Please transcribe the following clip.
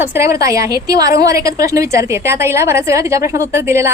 Subscriber ताई आहे, ती वारंवार एकच प्रश्न विचारते. त्या ताईला बऱ्याच वेळा तिच्या प्रश्नाचं उत्तर दिलेलं.